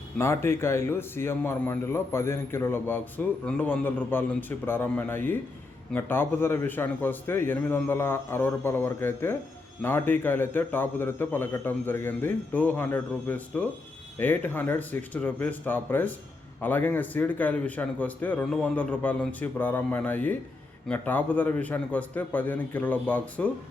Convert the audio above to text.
నాటికాయలు CMR మండిలో 15 కిలోల box 200 రూపాయల నుంచి ప్రారంభమైనాయి. ఇంకా టాప్ ధర విషయానికి వస్తే 860 రూపాయల వరకు అయితే నాటికాయలు అయితే టాప్ ధర అయితే పలకటం జరిగింది. ₹200 to ₹860 top price. అలాగే ఇంకా సీడ్ కాయల విషయానికి వస్తే 200 రూపాయల నుంచి ప్రారంభమైనాయి. ఇంకా టాప్ ధర విషయానికి వస్తే 15 కిలోల బాక్సు.